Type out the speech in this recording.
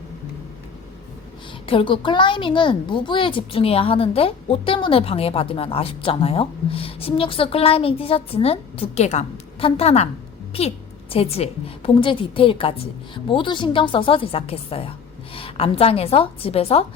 결국 클라이밍은 무브에 집중해야 하는데 옷 때문에 방해받으면 아쉽잖아요. 16수 클라이밍 티셔츠는 두께감, 탄탄함, 핏, 재질, 봉제 디테일까지 모두 신경 써서 제작했어요. 암장에서 집에서.